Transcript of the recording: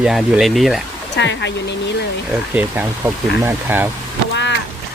ยาอยู่ในนี้แหละ ใช่ค่ะอยู่ในนี้เลย โอเคครับ ขอบคุณมากครับ เพราะว่า